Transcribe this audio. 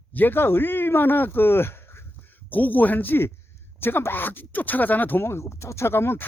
얘가 얼마나 고고한지 제가 막 쫓아가잖아. 도망 쫓아가면.